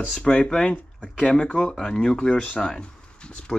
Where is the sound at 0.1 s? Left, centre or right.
Centre.